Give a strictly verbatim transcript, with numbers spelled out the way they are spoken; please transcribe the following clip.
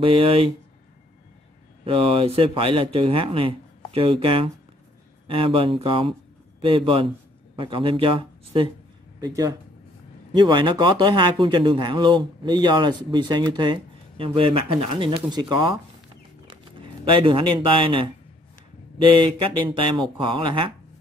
bê i, rồi C phẩy là trừ H nè, trừ căn A bình cộng B bình và cộng thêm cho C, được chưa? Như vậy nó có tới hai phương trình đường thẳng luôn. Lý do là vì sao như thế? Nhưng về mặt hình ảnh thì nó cũng sẽ có. Đây đường thẳng delta nè, D cách delta một khoảng là H.